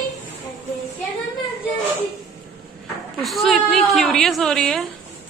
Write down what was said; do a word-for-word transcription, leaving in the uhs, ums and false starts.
पुस्सू इतनी क्यूरियस हो रही है।